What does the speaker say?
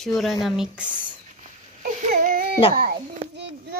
Tsura na mix. Da.